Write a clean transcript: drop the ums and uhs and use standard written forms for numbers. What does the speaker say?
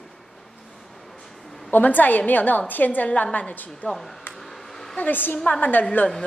我们再也没有那种天真烂漫的举动了，那个心慢慢的冷了。